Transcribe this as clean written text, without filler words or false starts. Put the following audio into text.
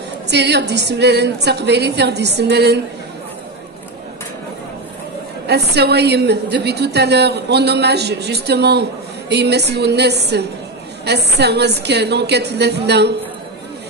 D tayri i ɣ-d-yessemlalen, d taqbaylit i ɣ-d-yessemlalen. Ad tessawayem depuis tout à l'heure en hommage justement i yemma-s n Lwennas. Ass-a, azekka, l'enquête tella tella.